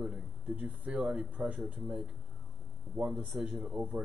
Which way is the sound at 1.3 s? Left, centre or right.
Right.